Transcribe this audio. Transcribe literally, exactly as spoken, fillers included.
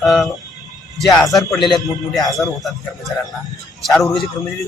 जे आजार पडलेले आहेत, मोठमोठे आजार होतात कर्मचाऱ्यांना, चार वर्गाचे कर्मचारी.